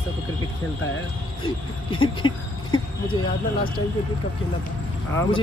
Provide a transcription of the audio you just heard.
तो क्रिकेट खेलता है। मुझे याद ना last time cricket कब खेला था। हाँ, मुझे।